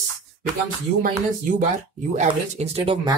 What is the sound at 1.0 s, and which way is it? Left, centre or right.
Speech, right.